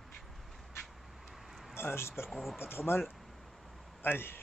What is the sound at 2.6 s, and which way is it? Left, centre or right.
Speech, left.